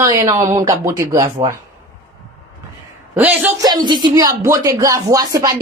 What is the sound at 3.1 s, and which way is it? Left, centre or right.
A woman's voice, centre.